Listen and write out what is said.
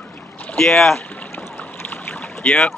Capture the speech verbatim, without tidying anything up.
Yeah. Yep.